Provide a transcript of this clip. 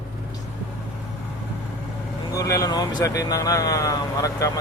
உங்கள் ஊரில் எல்லாம் நோம்பு சட்டி இருந்தாங்கன்னா மறக்காமல்.